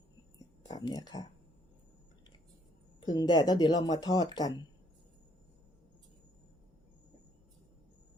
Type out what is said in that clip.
ตามเนี้ยค่ะ ผึ่งแดดแล้วเดี๋ยวเรามาทอดกัน